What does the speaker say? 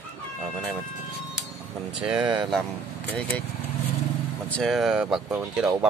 Rồi bữa nay mình sẽ làm cái mình sẽ bật vào bên chế độ bấm.